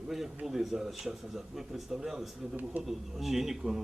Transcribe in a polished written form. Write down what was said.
Ви як були зараз, час назад, ви представлялись, люди виходили до вас? Ні, нікого.